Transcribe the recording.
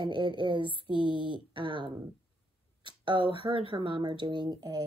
And it is the, her and her mom are doing a